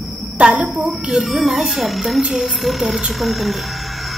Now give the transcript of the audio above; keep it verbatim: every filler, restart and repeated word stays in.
తలుపు కిర్రున శబ్దం చేస్తూ తెరుచుకుంటుంది.